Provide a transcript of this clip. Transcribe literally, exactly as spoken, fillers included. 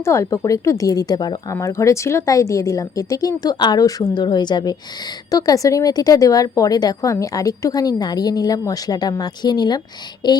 অল্প করে একটু দিয়ে দিতে পারো, আমার ঘরে ছিল তাই দিয়ে দিলাম, এতে কিন্তু আরও সুন্দর হয়ে যাবে। তো কাসুরি মেথিটা দেওয়ার পরে দেখো আমি আরেকটুখানি নাড়িয়ে নিলাম, মশলাটা মাখিয়ে নিলাম। এই।